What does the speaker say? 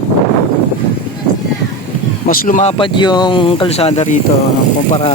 Mas lumapad yung kalsada rito, no, kumpara.